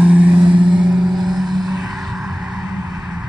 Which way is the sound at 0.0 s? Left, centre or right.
Centre.